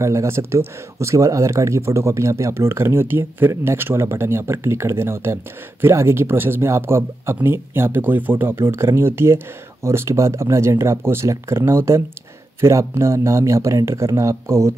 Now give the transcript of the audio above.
Card लगा सकते हो। उसके बाद आधार कार्ड की फ़ोटोकॉपी यहाँ पे अपलोड करनी होती है। फिर नेक्स्ट वाला बटन यहाँ पर क्लिक कर देना होता है। फिर आगे की प्रोसेस में आपको अब अपनी यहाँ पे कोई फ़ोटो अपलोड करनी होती है और उसके बाद अपना जेंडर आपको सिलेक्ट करना होता है। फिर अपना नाम यहाँ पर एंटर करना आपको होता।